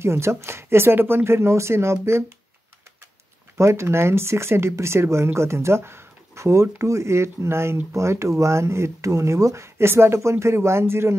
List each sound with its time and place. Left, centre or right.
0.0 s speech: right
3.5 s speech: right
9.8 s speech: right